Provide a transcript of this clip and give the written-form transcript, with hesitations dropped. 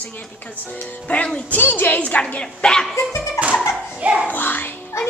It because apparently TJ's got to get it back. Yeah. Why?